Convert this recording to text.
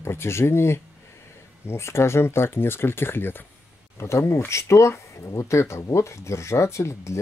Протяжении, ну, скажем так, нескольких лет. Потому что вот это вот держатель для